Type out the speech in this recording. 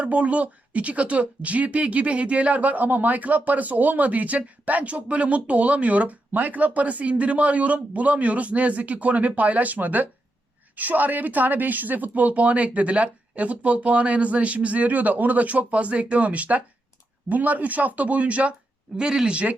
Borlu iki katı GP gibi hediyeler var ama MyClub parası olmadığı için ben çok böyle mutlu olamıyorum. MyClub parası indirimi arıyorum, bulamıyoruz. Ne yazık ki Konami paylaşmadı. Şu araya bir tane 500 e-futbol puanı eklediler. E-futbol puanı en azından işimize yarıyor da onu da çok fazla eklememişler. Bunlar 3 hafta boyunca verilecek.